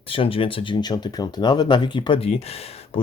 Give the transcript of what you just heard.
1995. Nawet na Wikipedii.